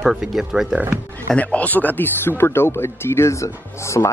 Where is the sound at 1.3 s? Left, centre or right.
Centre.